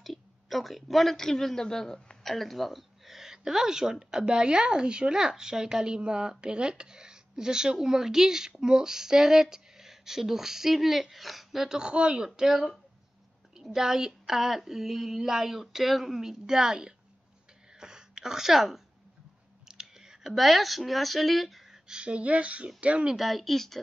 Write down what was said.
אוקיי, בואו נתחיל ונדבר על הדבר הזה. דבר ראשון, הבעיה הראשונה שהייתה לי עם הפרק זה שהוא מרגיש כמו סרט שדוחסים לתוכו יותר מדי עלילה, יותר מדי. עכשיו, הבעיה השנייה שלי שיש יותר מדי Easter.